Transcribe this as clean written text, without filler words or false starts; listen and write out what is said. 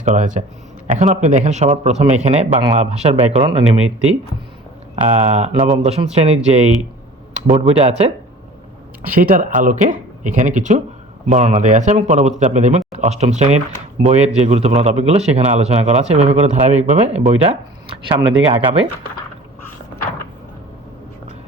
করা হয়েছে। এখন আপনি দেখেন সবার প্রথমে এখানে বাংলা ভাষার ব্যাকরণ ও নিবৃত্তি, নবম দশম শ্রেণীর যেই বোর্ড বইটা আছে সেটার আলোকে এখানে কিছু বর্ণনা দেওয়া আছে এবং পরবর্তীতে আপনি দেখবেন অষ্টম শ্রেণীর বইয়ের যে গুরুত্বপূর্ণ টপিকগুলো সেখানে আলোচনা করা আছে। এভাবে করে ধারাবাহিকভাবে বইটা সামনের দিকে আঁকাবে।